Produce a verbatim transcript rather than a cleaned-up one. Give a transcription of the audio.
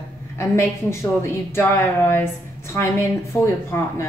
And making sure that you diarise time in for your partner.